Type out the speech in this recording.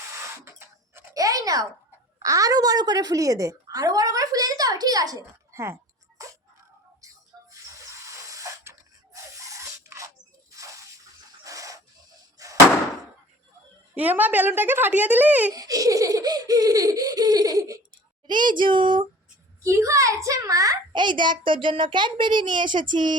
এই নাও। আরো বড় করে ফুলিয়ে দে। আরো বড় করে ফুলিয়ে দিতে হবে, ঠিক আছে। হ্যাঁ। এ মা, বেলুনটাকে ফাটিয়ে দিলি। রিজু। কি হয়েছে মা? এই দেখ, তোর জন্য ক্যাডবেরি নিয়ে এসেছি।